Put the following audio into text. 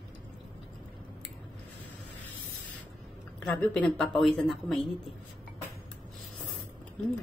Grabe, pinagpapawisan ako, mainit eh.